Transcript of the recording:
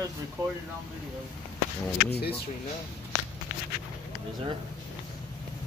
It's recorded on video. It's history now. Yes, sir.